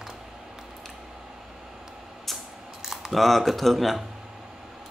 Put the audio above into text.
Đó, kích thước nha.